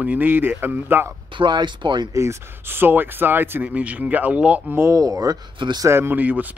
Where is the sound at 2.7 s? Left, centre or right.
Right.